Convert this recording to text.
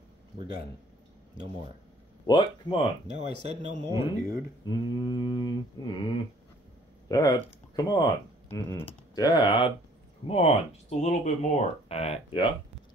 We're done. No more. What? Come on. No, I said no more, dude. Dad, come on. Mm-mm. Dad, come on. Just a little bit more. All right. Yeah?